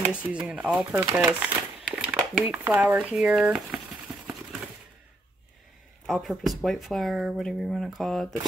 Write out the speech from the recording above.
I'm just using an all-purpose wheat flour here. All-purpose white flour, whatever you want to call it. The